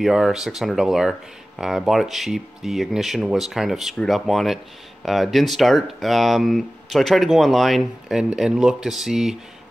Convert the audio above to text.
600RR. I bought it cheap. The ignition was kind of screwed up on it. Didn't start. So I tried to go online and look to see.